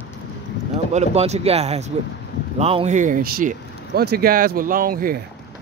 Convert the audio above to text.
Nothing but a bunch of guys with long hair and shit. Bunch of guys with long hair.